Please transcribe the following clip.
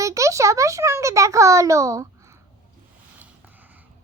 সবার সঙ্গে দেখা হলো।